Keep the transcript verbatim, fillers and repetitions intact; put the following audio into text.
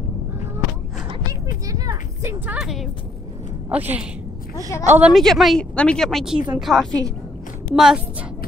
Oh, I think we did it at the same time. Okay. Okay. Oh, let me get my let me get my keys and coffee. Must.